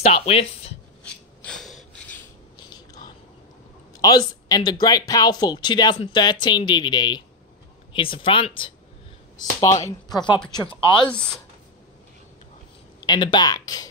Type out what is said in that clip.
Start with Oz and the Great Powerful 2013 DVD. Here's the front, spine, profile picture of Oz, and the back.